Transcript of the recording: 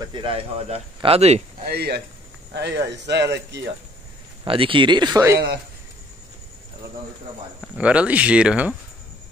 Pra tirar as rodas. Cadê? Aí, ó. Aí, ó. Zero aqui, ó. Adquirir foi? Ela dá um trabalho. Agora é ligeiro, viu?